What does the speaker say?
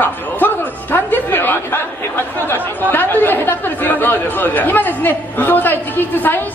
そろそろ時間ですよね。段取りが下手くそですいません。今ですね、武装隊直筆サイン。